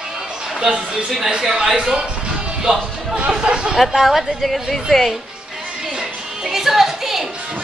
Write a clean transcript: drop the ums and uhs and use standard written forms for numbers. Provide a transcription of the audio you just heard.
Das sisig na siya ayos oh. Lo. Natawa sa dyan sisig. Sige, sunod.